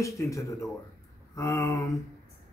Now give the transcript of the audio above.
Into the door.